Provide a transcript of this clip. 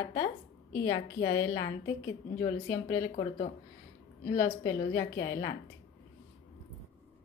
Y aquí adelante, que yo siempre le corto los pelos de aquí adelante.